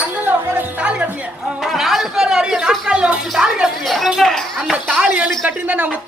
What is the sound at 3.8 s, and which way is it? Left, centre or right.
Speech, centre.